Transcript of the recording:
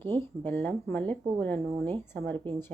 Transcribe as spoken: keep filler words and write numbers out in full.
బెల్లం, మల్లె పువ్వుల నూనె సమర్పించాలి.